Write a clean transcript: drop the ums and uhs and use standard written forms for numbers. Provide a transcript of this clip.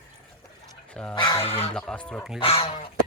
Sa pagiging Black Australorp nila.